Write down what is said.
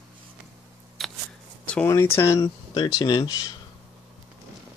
2010 13 inch.